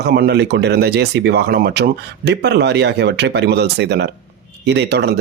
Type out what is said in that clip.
மண்ணள்ளி கொண்டிருந்த JCB வாகனம் மற்றும் டிப்பர் லாரி ஆகியவற்றை பறிமுதல் செய்தனர். இதைத் தொடர்ந்து